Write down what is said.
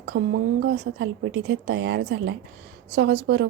खमंग असा थालीपीठ इथे तयार झाला आहे. सॉसबरोबर.